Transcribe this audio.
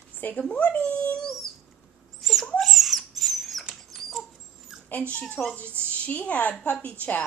Say good morning. Say good morning. Oh. And she told you she had puppy chat.